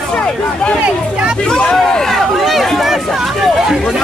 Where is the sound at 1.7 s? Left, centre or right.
Centre.